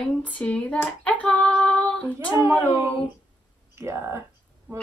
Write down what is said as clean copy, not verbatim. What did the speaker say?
To the Ekka to model. Yeah.